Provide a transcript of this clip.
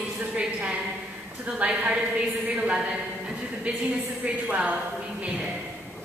Of grade 10, to the lighthearted phase of grade 11, and through the busyness of grade 12, we've made it.